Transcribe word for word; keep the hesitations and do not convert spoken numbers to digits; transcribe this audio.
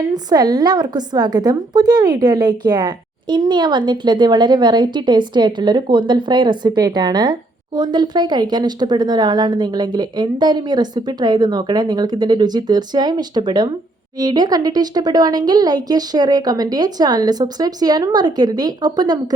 Friends, എല്ലാവർക്കും സ്വാഗതം പുതിയ വീഡിയോയിലേക്ക്. ഇന്ന് ഞാൻ വന്നിട്ടുള്ളത് വളരെ വെറൈറ്റി ടേസ്റ്റി ആയിട്ടുള്ളൊരു കൂന്തൽ ഫ്രൈ റെസിപ്പി ആയിട്ടാണ്. കൂന്തൽ ഫ്രൈ കഴിക്കാൻ ഇഷ്ടപ്പെടുന്ന ഒരാളാണ് നിങ്ങളെങ്കിൽ എന്തായാലും ഈ റെസിപ്പി ട്രൈ ചെയ്ത് നോക്കണേ. നിങ്ങൾക്ക് ഇതിന്റെ രുചി തീർച്ചയായും ഇഷ്ടപ്പെടും. വീഡിയോ കണ്ടിട്ട് ഇഷ്ടപ്പെടുവാണെങ്കിൽ ലൈക്ക് ചെയ്യുക, ഷെയർ ചെയ്യുക, കമൻറ്റ് ചെയ്യുക, ചാനൽ സബ്സ്ക്രൈബ് ചെയ്യാനും മറക്കരുത്. ഒപ്പം നമുക്ക്